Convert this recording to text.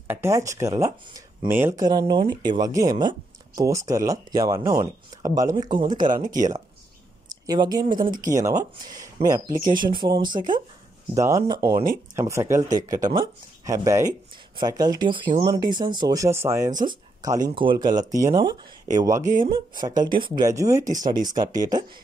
Attach කරලා mail කරන්න ඕනි. ඒ වගේම පෝස්ට් කරලත් යවන්න ඕනි. අපි බලමු කොහොමද කරන්න කියලා. ඒ වගේම මෙතනදි කියනවා මේ ඇප්ලිකේෂන් ෆෝම්ස් එක දාන්න ඕනි හැම ෆැකල්ටි එකකටම. හැබැයි Faculty of Humanities and Social Sciences කලින් කෝල් කරලා තියෙනවා. ඒ වගේම Faculty of Graduate Studies කට්ටියට.